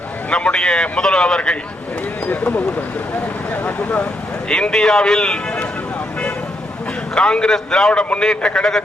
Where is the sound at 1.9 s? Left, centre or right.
Left.